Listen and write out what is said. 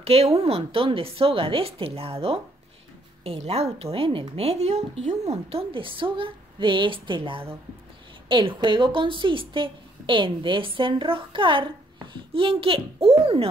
Coloqué un montón de soga de este lado, el auto en el medio y un montón de soga de este lado. El juego consiste en desenroscar y en que uno